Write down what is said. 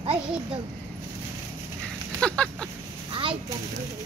I hate them. I definitely hate.